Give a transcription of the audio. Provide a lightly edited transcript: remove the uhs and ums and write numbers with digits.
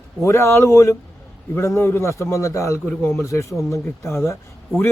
ഒരാൾ പോലും ഇവിടെ നിന്ന് ഒരു നഷ്ടം വന്നിട്ട് ആൾക്കൊരു കോമ്പൻസേഷൻ ഒന്നും കിട്ടാതെ ഒരു.